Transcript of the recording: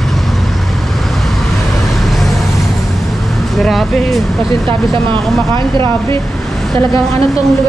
Grabe, pasintabi sa mga kumakain, grabe. Talagang ano tong lugar.